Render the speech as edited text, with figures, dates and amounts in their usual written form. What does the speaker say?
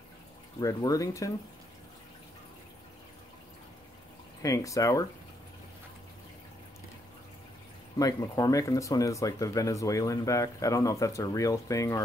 Red Worthington, Hank Sauer, Mike McCormick, and this one is like the Venezuelan back. I don't know if that's a real thing or